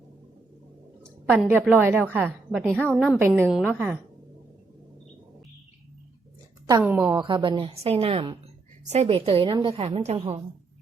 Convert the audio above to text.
ปั่นเรียบร้อยแล้วค่ะ บัดนี้เฮานำไปนึ่งเนาะค่ะ ตั้งหม้อค่ะ บัดนี้ใส่น้ำ ใส่ใบเตยนำเด้อค่ะ มันจั่งหอม